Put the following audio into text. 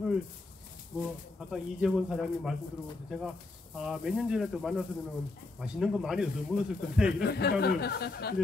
오늘 뭐 아까 이재원 사장님 말씀 들어보면서 제가 몇 년 전에 또 만났으면은 맛있는 거 많이 얻어 먹었을 건데 이런 생각을.